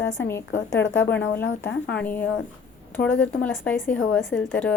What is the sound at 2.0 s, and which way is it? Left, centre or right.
Speech, centre.